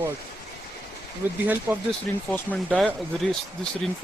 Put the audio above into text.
With the help of this reinforcement